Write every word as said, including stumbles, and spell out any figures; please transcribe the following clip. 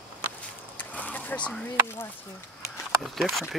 That person really wants you. It's different people.